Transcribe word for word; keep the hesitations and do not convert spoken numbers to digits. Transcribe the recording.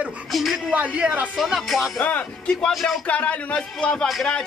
Comigo ali era só na quadra. Ah, que quadra é o caralho, nós pulava grade.